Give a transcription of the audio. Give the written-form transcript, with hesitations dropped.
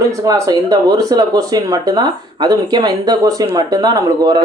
புரிஞ்சுக்கலாம். ஸோ இந்த ஒரு சில கொஸ்டின் மட்டும்தான், அது முக்கியமாக இந்த கொஸ்டின் மட்டும்தான் நம்மளுக்கு.